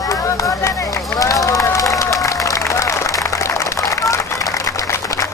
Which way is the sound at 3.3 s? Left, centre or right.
Left.